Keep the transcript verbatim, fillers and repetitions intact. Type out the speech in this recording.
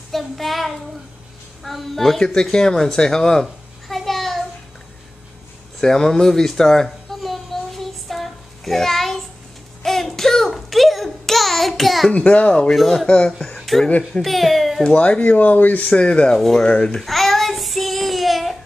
The battle. Um, Look at the camera and say hello. Hello. Say, I'm a movie star. I'm a movie star. Can Yes. I? And poo, poo, gaga. No, we don't. We don't. Boo. Why do you always say that word? I don't see it.